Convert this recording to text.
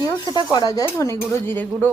দিয়েও সেটা করা যায়, ধনে গুঁড়ো, জিরে গুঁড়ো।